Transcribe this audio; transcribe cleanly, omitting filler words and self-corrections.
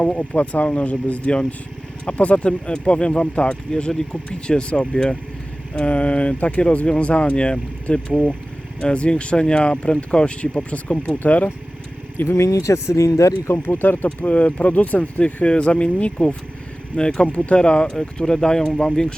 Opłacalne, żeby zdjąć. A poza tym powiem Wam tak, jeżeli kupicie sobie takie rozwiązanie typu zwiększenia prędkości poprzez komputer i wymienicie cylinder i komputer, to producent tych zamienników komputera, które dają Wam większą